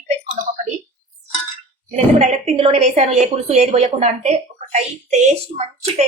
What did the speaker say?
వేసుకోండి ఒక్కొక్కటి. నేను ఎందుకు డైరెక్ట్ ఇందులోనే వేసాను, ఏ పులుసు ఏది పోయకుండా అంటే ఒక టైప్ టేస్ట్, మంచి.